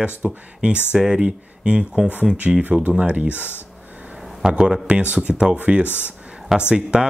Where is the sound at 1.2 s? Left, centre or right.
Right.